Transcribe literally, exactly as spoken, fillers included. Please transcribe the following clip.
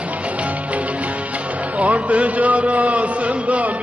Ardıç arasında.